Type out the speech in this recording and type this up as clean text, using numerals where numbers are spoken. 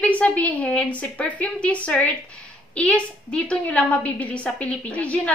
Ibig sabihin, si Perfume Dessert is dito nyo lang mabibili sa Pilipinas. Original.